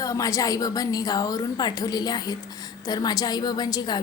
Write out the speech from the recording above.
माझ्या आईबाबांनी गावावरून पाठवलेले आहेत. तर माझ्या आईबाबांची गावी.